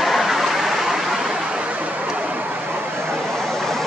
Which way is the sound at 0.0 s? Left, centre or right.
Centre.